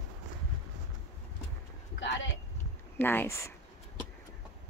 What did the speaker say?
Got it. Nice.